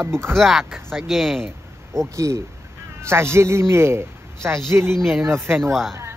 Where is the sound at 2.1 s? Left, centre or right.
Right.